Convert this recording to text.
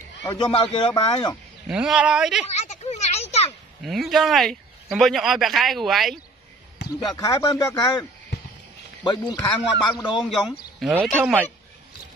ឲ្យយកមកឲ្យគេរកបាយ អត់ឲ្យទេ ឲ្យតែខ្លួនឯងចឹង អញ្ចឹងហើយខ្ញុំវិញខ្ញុំឲ្យប្រាក់ខែគ្រូឯង ប្រាក់ខែបើប្រាក់ខែ3 4ខែងាប់បើកម្ដងចុង អឺធ្វើម៉េច?